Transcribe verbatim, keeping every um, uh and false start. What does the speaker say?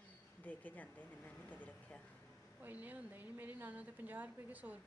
دے کے جاندے نیں، میں نہیں کدی رکھیا۔ اوہ اینے ہوندا ہی نہیں۔ میری نانو تے پنجاہ روپے کے سو۔